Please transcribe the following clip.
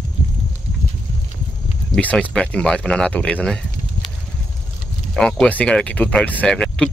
Bichos são espertos demais na natureza, né? É uma coisa assim, galera, que tudo pra eles serve, né? Tudo.